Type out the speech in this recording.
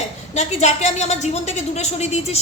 নাকি যাকে আমি আমার জীবন থেকে দূরে সরিয়ে দিয়েছি।